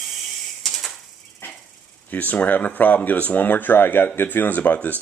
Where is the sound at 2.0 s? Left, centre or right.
Left.